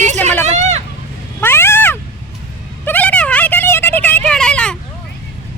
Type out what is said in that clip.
दिसले मला पण. माया, तुम्हाला काय हाय का नाही एका ठिकाणी खेळायला?